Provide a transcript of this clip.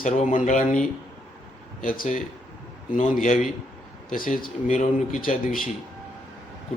सर्व मंडळांनी याचे नोंद घ्यावी. तसेच मिरवणुकीच्या दिवशी.